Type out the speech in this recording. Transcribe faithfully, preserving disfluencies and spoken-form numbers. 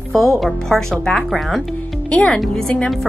full or partial background, and using them for